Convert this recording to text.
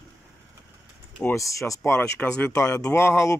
Ось зараз парочка злітає, два.